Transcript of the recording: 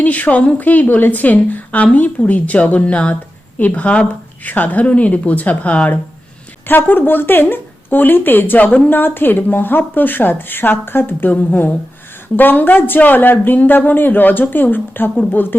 তিনি স্বমুখেই বলেছেন, আমি পুরীর জগন্নাথ। এ ভাব সাধারণের বোঝা ভার। ঠাকুর বলতেন, কলিতে জগন্নাথের মহাপ্রসাদ সাক্ষাৎ ব্রহ্ম। গঙ্গার জল আর বৃন্দাবনের রজকেও ঠাকুর বলতেন।